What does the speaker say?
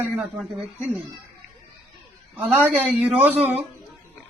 కలిగినటువంటి వ్యక్తి నేను. అలాగే ఈరోజు.